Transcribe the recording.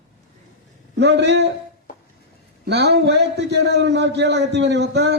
ನೋಡ್ರಿ, ನಾವು ವೈಯಕ್ತಿಕ ಏನಾದ್ರು ನಾವು ಕೇಳಾಕತ್ತೀವಿ ಇವತ್ತ.